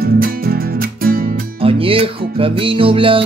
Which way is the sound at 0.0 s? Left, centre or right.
Right.